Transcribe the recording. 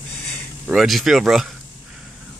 What'd you feel, bro?